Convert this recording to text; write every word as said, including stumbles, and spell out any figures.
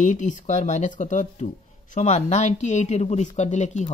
Eight square minus কত? Two সমান ninety এইটের উপর স্কোয়ার দিলে কি?